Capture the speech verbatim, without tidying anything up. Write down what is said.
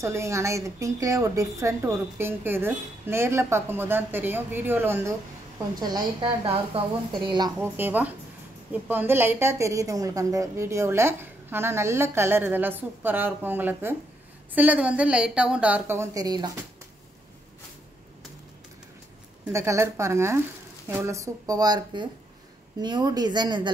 சொல்லுவீங்க. ஆனால் இது பிங்க்லேயே ஒரு டிஃப்ரெண்ட் ஒரு பிங்க். இது நேரில் பார்க்கும்போது தான் தெரியும். வீடியோவில் வந்து கொஞ்சம் லைட்டாக டார்க்காகவும் தெரியலாம். ஓகேவா? இப்போ வந்து லைட்டாக தெரியுது உங்களுக்கு அந்த வீடியோவில். ஆனால் நல்ல கலர், இதெல்லாம் சூப்பராக இருக்கும் உங்களுக்கு. சிலது வந்து லைட்டாகவும் டார்க்காகவும் தெரியலாம். இந்த கலர் பாருங்கள் எவ்வளோ சூப்பராக இருக்குது. நியூ டிசைன் இதெல்லாம்.